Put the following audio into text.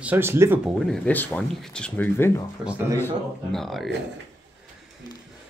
So it's livable, isn't it? This one, you could just move in. No.